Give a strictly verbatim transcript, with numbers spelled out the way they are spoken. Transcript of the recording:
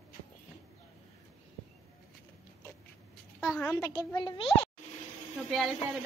और हम बटे बोलबे। तो प्यारे प्यारे।